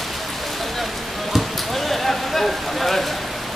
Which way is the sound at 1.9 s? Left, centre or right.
Centre.